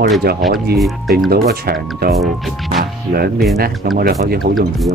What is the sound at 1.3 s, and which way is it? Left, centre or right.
Speech, right.